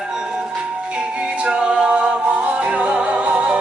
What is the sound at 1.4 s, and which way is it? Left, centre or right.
Music, centre.